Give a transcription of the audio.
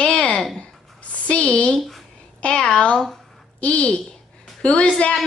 N, C, L, E. Who is that?